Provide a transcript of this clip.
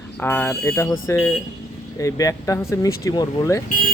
আর এটা হচ্ছে এই ব্যাগটা হচ্ছে মিষ্টি মোড় বলে।